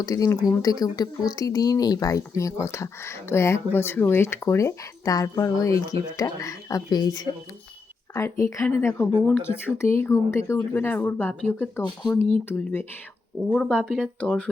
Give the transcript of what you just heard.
প্রতিদিন ঘুম থেকে উঠে প্রতিদিন এই বাইক নিয়ে কথা। তো এক বছর ওয়েট করে তারপর ও এই গিফটটা পেয়েছে। আর এখানে দেখো বোন কিছুতেই ঘুম থেকে উঠবে না, আর ওর বাপি ওকে তখনই তুলবে। ওর বাপিরা তর।